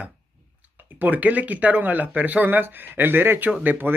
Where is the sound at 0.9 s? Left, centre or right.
Right.